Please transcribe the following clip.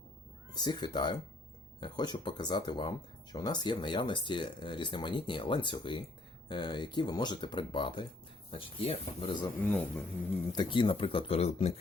Всіх вітаю! Хочу показати вам, що у нас є в наявності різноманітні ланцюги, які ви можете придбати. Значить, є, ну, такі, наприклад, виробники.